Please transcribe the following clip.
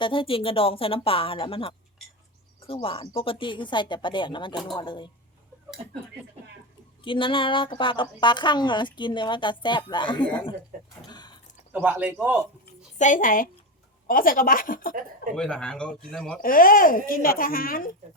แต่ถ้าจริงกระดองใส่น้ำปลาแหละมันหัก คือหวาน ปกติคือใส่แต่ปลาแดกนะมันจะนัวเลย กินนั่นนะละปลากับปลาคั่งอะกินเลยมันก็แซ่บละ กระบะเลโก้ ใส่ใส่ อ๋อใส่กระบะ โอ้ยทหารเขากินได้หมด เออ กินแบบทหาร